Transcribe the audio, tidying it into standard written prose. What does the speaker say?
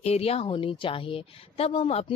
Area होनी चाहिए। तब हम अपने।